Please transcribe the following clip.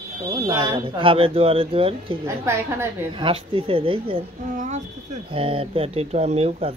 ও না করে খাবে দুয়ারে দুয়ারে, ঠিক আছে। পায়খানায় বের হাসতেছে দেখছেন? হ্যাঁ, পেটে একটু মিউকাস।